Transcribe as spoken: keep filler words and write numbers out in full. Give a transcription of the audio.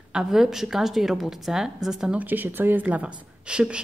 A Wy przy każdej robótce zastanówcie się, co jest dla Was szybsze,